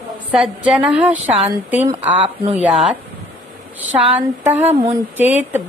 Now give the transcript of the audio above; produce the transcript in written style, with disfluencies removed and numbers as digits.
सज्जनः शांतिम आपनुयात शान्तः मुञ्चेत।